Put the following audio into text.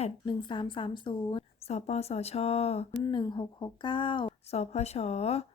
1330 สปสช. 1669 สพฉ.